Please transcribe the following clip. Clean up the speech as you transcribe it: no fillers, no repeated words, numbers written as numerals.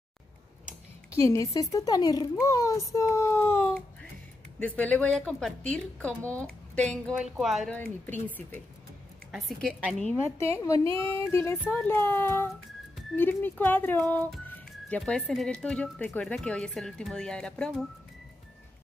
¿Quién es esto tan hermoso? Después le voy a compartir cómo tengo el cuadro de mi príncipe. Así que anímate, Monet, diles hola. Miren mi cuadro. Ya puedes tener el tuyo. Recuerda que hoy es el último día de la promo.